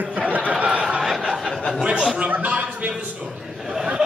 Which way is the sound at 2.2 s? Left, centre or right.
Right.